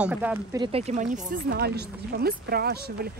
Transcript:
Когда перед этим они все знали, что типа мы спрашивали.